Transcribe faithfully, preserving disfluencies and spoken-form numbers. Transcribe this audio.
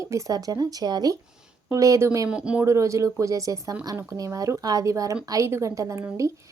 విసర్జన చేయాలి. లేదు, మేము మూడు రోజులు పూజ చేస్తాం అనుకునేవారు ఆదివారం ఐదు గంటల నుండి.